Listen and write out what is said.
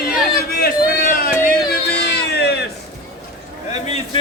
25 lira, 25.